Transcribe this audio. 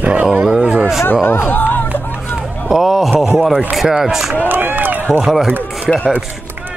Uh-oh, there's a... Uh-oh. Oh, what a catch. What a catch.